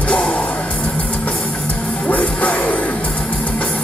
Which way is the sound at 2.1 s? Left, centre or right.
Left.